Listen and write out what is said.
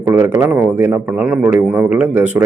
கொள்வதற்கெல்லாம் நம்ம வந்து என்ன பண்ணலாம், நம்மளுடைய உணவுகளில் இந்த சுரை.